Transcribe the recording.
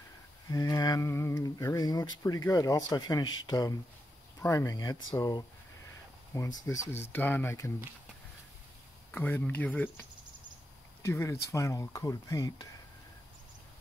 And everything looks pretty good. Also, I finished priming it, so once this is done, I can go ahead and give it its final coat of paint.